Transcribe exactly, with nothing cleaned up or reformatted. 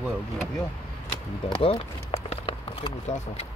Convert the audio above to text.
여기 있고요. 여기다가 캡을 짜서.